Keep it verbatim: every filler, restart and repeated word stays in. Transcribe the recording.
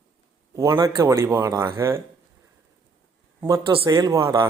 வணக்க வழிபாடாக, மற்ற செயல்பாடாக.